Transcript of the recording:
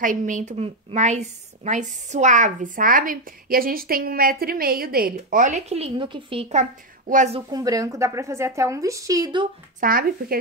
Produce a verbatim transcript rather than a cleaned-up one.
Caimento mais, mais suave, sabe? E a gente tem um metro e meio dele. Olha que lindo que fica o azul com branco, dá pra fazer até um vestido, sabe? Porque